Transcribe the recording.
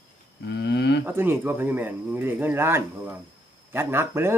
เอาตัวนี้ตัวพญาแมนนี่เลขเงินล้านเพราะว่าจัดหนักไปเล